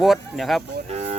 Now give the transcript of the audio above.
บดเนี่ยครับ